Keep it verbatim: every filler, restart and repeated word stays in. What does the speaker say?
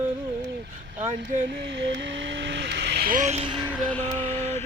ಆಂಜನೇಯನು ತೋರಿ ವೀರನಾದ.